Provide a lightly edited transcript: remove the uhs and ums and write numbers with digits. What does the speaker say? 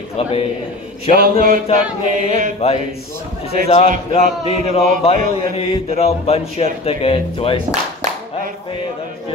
Clubbie, she'll no tak nae advice. She says, "Ah, drop deed or I'll bile your heid or I'll punch your ticket twice." Her faither's